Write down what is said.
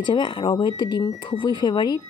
যাবে। আর অভয়ের তো ডিম খুবই ফেভারিট।